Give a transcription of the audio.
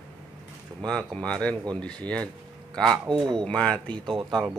Cuma kemarin kondisinya KO, mati total.